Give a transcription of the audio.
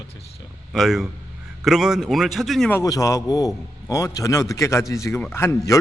같아요, 진짜. 아유. 그러면 오늘 차주님하고 저하고 저녁 늦게까지 지금 한